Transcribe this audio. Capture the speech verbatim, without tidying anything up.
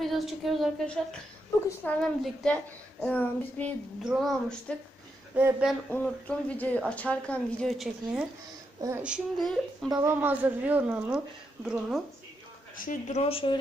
Videosu çekiyoruz arkadaşlar. Bugün sizlerle birlikte e, biz bir drone almıştık ve ben unuttum videoyu açarken videoyu çekmeye. E, şimdi babam hazırlıyor onu, drone'u. Şu drone şöyle.